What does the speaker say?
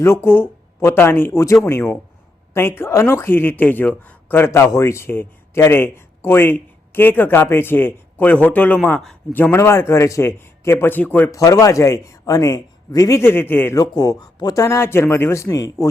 લોકો પોતાની ઉજવણીઓ કંઈક અનોખી રીતે જ કરતા હોય છે. ત્યારે કોઈ કેક કાપે છે, કોઈ હોટલોમાં જમણવાર કરે છે કે પછી કોઈ ફરવા જાય અને વિવિધ રીતે લોકો પોતાના જન્મદિવસની.